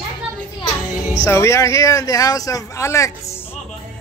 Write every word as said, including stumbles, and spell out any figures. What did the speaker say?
So we are here in the house of Alex.